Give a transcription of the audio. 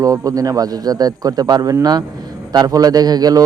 অল্প দিনে বাজার যাতায়াত করতে পারবেন না। তার ফলে দেখা গেল।